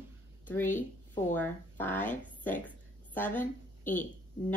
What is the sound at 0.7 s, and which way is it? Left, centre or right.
Speech, left.